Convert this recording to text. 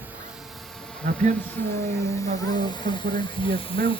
Na pierwszą nagrodę w konkurencji jest Mył.